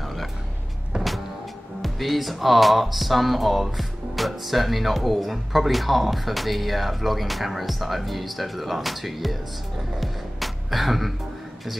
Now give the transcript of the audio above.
Now look. These are some of, but certainly not all, probably half of the vlogging cameras that I've used over the last 2 years. As you